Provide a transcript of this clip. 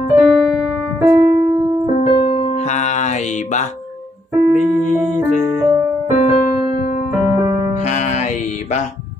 2 3 mi rê 2 3.